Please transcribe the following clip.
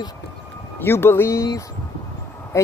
You believe.